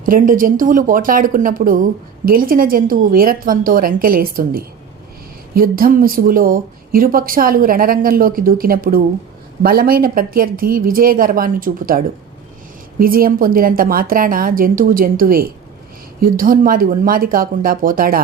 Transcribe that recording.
రెండు జంతువులు పోట్లాడుకున్నప్పుడు గెలిచిన జంతువు వీరత్వంతో రంకెలేస్తుంది. యుద్ధం ముసుగులో ఇరుపక్షాలు రణరంగంలోకి దూకినప్పుడు బలమైన ప్రత్యర్థి విజయగర్వాన్ని చూపుతాడు. విజయం పొందినంత మాత్రాన జంతువు జంతువే, యుద్ధోన్మాది ఉన్మాది కాకుండా పోతాడా?